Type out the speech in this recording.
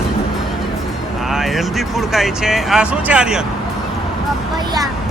હા, healthy food ખાય છે. આ શું છે, આર્યન? પપૈયા.